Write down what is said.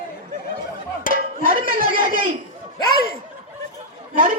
నడుము చేయి. నడుము.